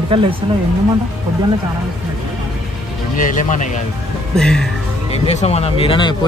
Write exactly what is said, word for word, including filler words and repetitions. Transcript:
ఇంకా లెస్సులో ఎందుమంట పొద్దున్నే చాలా వస్తున్నాయి. ఏం చేయలేమనే కాదు, ఏం చేస్తాం అన్న, మీరైనా ఎప్పుడు.